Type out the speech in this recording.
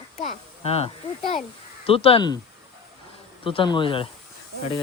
ಹಾಂ, ತೂತನ್ಗೆ ಹೋಗಿದ್ದಾಳೆ. ನಡಿ.